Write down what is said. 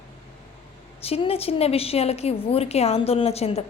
చిన్న చిన్న విషయాలకి ఊరికే ఆందోళన చెందకు.